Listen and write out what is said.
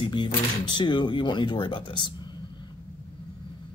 Version 2, you won't need to worry about this.